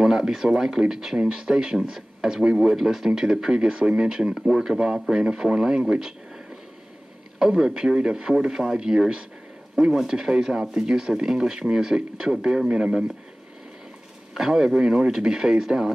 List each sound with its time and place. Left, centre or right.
0.0 s speech: centre
4.7 s speech: centre
7.3 s speech: centre
14.3 s speech: centre